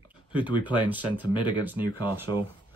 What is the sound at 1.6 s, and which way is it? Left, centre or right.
Speech, centre.